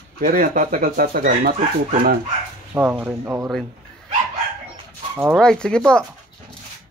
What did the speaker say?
Pero yan, tatagal-tatagal, matututo na. Oo rin, oo rin. Alright, sige po.